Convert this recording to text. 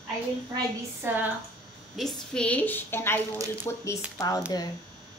I will fry this fish and I will put this powder.